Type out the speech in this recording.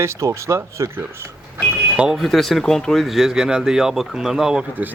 5 Torx'la söküyoruz. Hava filtresini kontrol edeceğiz. Genelde yağ bakımlarında hava filtresi.